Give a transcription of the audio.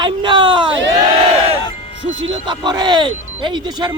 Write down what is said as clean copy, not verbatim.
Time নাই। সুশীলতা করে এই দেশের।